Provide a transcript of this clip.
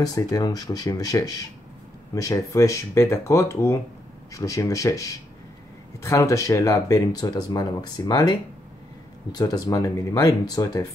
ייתן לנו 36. זאת אומרת שההפרש בדקות הוא 36. התחלנו את השאלה בלמצוא את הזמן המקסימלי, למצוא את הזמן המינימלי, למצוא את ההפרש.